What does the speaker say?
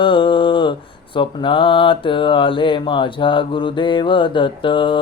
स्वप्नात आले माझ्या गुरुदेव दत्त.